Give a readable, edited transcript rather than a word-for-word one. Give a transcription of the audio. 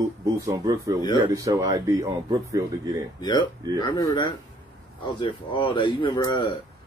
Booths on Brookfield. You had to show ID on Brookfield to get in. Yep. Yeah. I remember that. I was there for all that. You remember?